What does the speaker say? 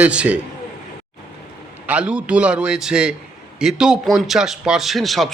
রয়েছে, আলু তোলা রয়েছে, এতেও 50%।